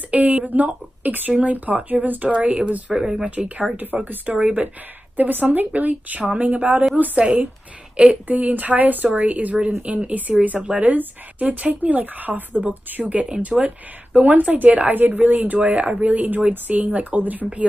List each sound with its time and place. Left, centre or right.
0.1 s speech: right
2.9 s speech: centre
3.3 s speech: right
7.2 s a woman's voice: right
8.3 s speech: right